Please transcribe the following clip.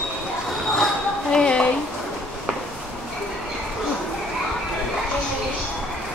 Hej, hej.